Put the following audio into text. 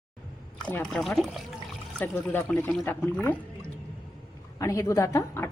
याप्रमाणे सगळं दूध आपण याच्यामध्ये टाकून घेऊया आणि हे दूध आता.